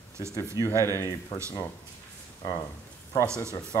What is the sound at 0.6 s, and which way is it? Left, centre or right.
Speech, right.